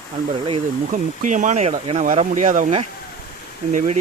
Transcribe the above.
நண்பர்களே, இது மிக முக்கியமான இடம். ஏன்னா வர முடியாதவங்க இந்த வீடியோ.